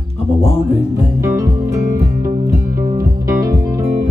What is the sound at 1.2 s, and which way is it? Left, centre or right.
Music, centre.